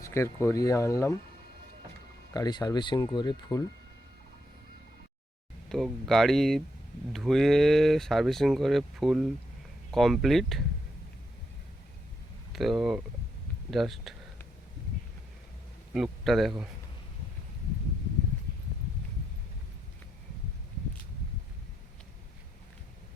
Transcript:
আজকের করিয়ে আনলাম গাড়ি সার্ভিসিং করে ফুল। তো গাড়ি ধুয়ে সার্ভিসিং করে ফুল কমপ্লিট। তো জাস্ট লুকটা দেখো।